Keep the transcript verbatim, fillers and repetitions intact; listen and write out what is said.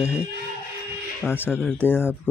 है। आशा करते हैं आपको।